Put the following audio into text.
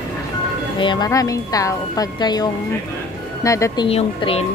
Kaya maraming tao pagka yung nadating yung train.